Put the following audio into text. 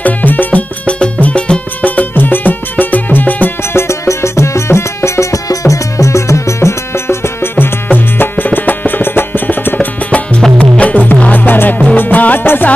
జాతరకు బాటసారి.